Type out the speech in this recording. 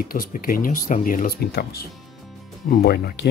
Pequeños también los pintamos. Bueno, aquí